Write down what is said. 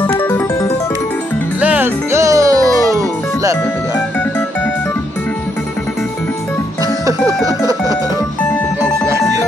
Let's go! Slap it, big guy.